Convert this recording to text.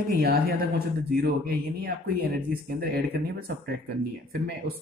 कि यहाँ से यहाँ तक पहुंचे तो जीरो हो गया, ये नहीं आपको ये एनर्जी इसके अंदर ऐड करनी है, बस सब्ट्रैक्ट करनी है। फिर मैं उस